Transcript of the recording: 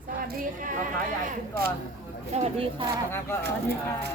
สวัสดีค่ะ เอาขาใหญ่ขึ้นก่อน สวัสดีค่ะ นะครับก็ สวัสดีค่ะ